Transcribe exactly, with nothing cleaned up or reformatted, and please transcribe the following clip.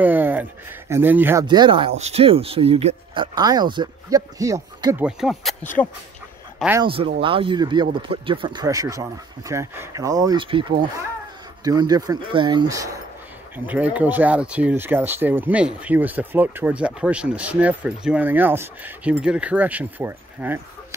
And then you have dead aisles too. So you get aisles that, yep, heel. Good boy, come on, let's go. Aisles that allow you to be able to put different pressures on them, okay? And all these people doing different things. And Draco's attitude has got to stay with me. If he was to float towards that person to sniff or to do anything else, he would get a correction for it, all right?